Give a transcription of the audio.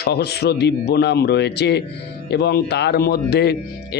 সহস্র দিব্য নাম রয়েছে এবং তার মধ্যে।